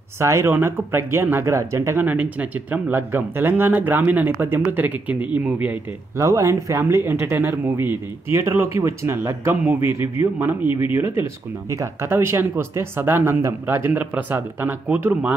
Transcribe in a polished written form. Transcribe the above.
సాయి రోనక్, ప్రగ్యా నగర జంటగా నటించిన చిత్రం లగ్గం. తెలంగాణ గ్రామీణ నేపథ్యంలో తెరకెక్కింది ఈ మూవీ. అయితే love and family entertainer movie ఇది. థియేటర్లోకి వచ్చిన లగ్గం మూవీ రివ్యూ మనం ఈ వీడియోలో తెలుసుకుందాం. ఇక కథ విషయానికి వస్తే సదానందం రాజేంద్ర ప్రసాద్ తన కూతురు